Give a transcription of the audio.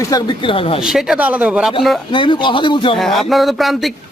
লাখ বিক্রি হয় ভাই। সেটা তো আলাদা ব্যাপার। আপনার না, এমনি কথা বলছি আমি ভাই। হ্যাঁ, আপনারা তো প্রান্তিক।